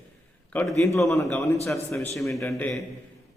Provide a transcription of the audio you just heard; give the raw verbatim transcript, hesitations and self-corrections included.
కాబట్టి దీంట్లో మనం గమనించాల్సిన విషయం ఏంటంటే.